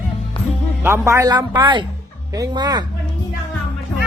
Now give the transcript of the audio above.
ลำไปลำไป เพลงมา วันนี้มีนางรำมาโชว์